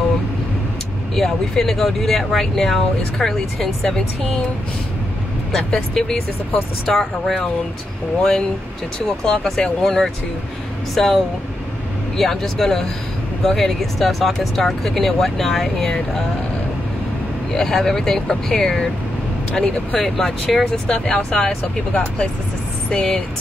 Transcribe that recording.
Yeah, we finna go do that right now. It's currently 10:17. The festivities is supposed to start around 1 to 2 o'clock. I said 1 or 2. So yeah, I'm just gonna go ahead and get stuff so I can start cooking and whatnot, and yeah, have everything prepared. I need to put my chairs and stuff outside so people got places to sit.